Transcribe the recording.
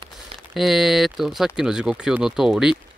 さっきの時刻表の通り、